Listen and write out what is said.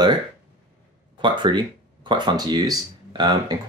Quite pretty, quite fun to use, and